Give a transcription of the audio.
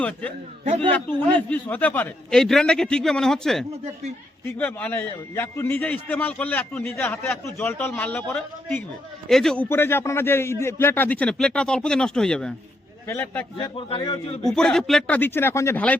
হচ্ছে, কিন্তু একটু 19-20 হতে পারে। এই ড্রেনটা কি টিকবে মনে হচ্ছে? টিকবে, মানে একটু নিজে ইস্তেমাল করলে, একটু নিজে হাতে একটু জল টল মারলে পরে টিকবে। এই যে উপরে যে আপনারা যে প্লেটটা দিচ্ছেন, প্লেটটা তো অল্প দিন নষ্ট হয়ে যাবে। প্লেটটা কিসের? উপরে যে প্লেটটা দিচ্ছেন এখন যে ঢালাই।